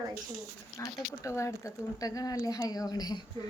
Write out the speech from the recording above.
आता कुठं वाढतात, उलट गळाले हाय एवढे.